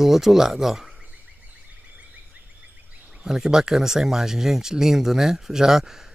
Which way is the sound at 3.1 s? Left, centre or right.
Centre.